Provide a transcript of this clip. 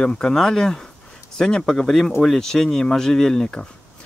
Канале. Сегодня поговорим о лечении можжевельников.